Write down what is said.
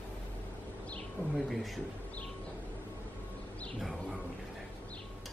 Oh, maybe I should. No, I won't do that.